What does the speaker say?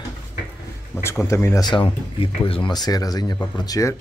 Uma descontaminação e depois uma cerazinha para proteger.